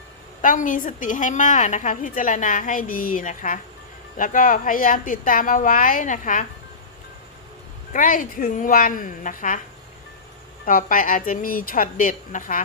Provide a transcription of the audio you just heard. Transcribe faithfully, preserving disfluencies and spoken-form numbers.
ต้องมีสติให้มากนะคะ พิจารณาให้ดีนะคะ แล้วก็พยายามติดตามเอาไว้นะคะ ใกล้ถึงวันนะคะ ต่อไปอาจจะมีช็อตเด็ดนะคะ